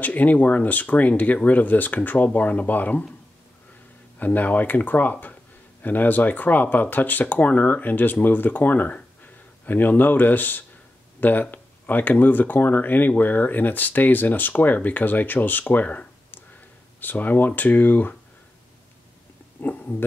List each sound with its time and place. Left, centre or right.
0.0 s speech: left
4.2 s speech: left
19.6 s speech: left